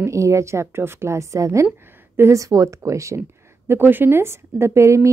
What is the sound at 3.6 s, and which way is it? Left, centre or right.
Speech, right.